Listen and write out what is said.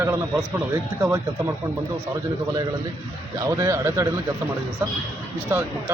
ಬಳಸ್ಕೊಂಡು ವೈಯಕ್ತಿಕವಾಗಿ ಕೆಲಸ ಮಾಡ್ಕೊಂಡು ಬಂದು ಸಾರ್ವಜನಿಕ ವಲಯಗಳಲ್ಲಿ ಯಾವುದೇ ಅಡೆತಡೆಯಿಲ್ಲದೆ ಕೆಲಸ ಮಾಡಿದ್ದೀವಿ ಸರ್. ಇಷ್ಟ.